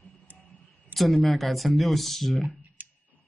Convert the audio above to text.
这里面改成60。